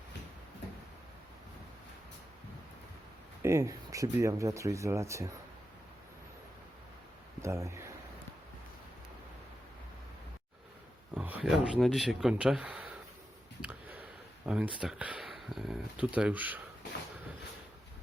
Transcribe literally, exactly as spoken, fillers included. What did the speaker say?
I przybijam wiatroizolację dalej. O, ja już na dzisiaj kończę. A więc tak, tutaj już.